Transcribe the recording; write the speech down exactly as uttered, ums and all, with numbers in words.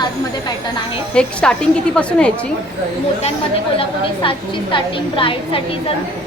मध्ये पॅटर्न आहे. हे स्टार्टिंग कितीपासून आहे याची? मोत्यांमध्ये कोल्हापुरी साजची स्टार्टिंग ब्राईडसाठी जर.